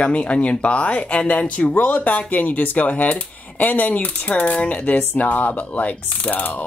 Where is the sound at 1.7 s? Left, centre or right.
Left.